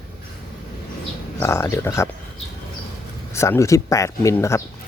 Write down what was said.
เดี๋ยวนะครับ สันอยู่ที่ 8 มิลนะครับ